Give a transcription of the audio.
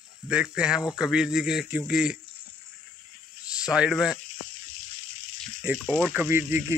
देखते हैं वो कबीर जी के, क्योंकि साइड में एक और कबीर जी की।